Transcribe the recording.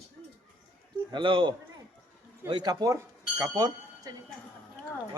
Hello. Oi, kapor? Kapor?